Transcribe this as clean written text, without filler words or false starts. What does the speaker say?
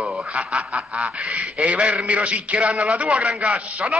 E i vermi rosicchieranno la tua gran cassa, no?